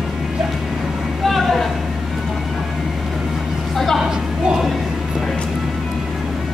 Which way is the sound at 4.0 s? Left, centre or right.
Centre.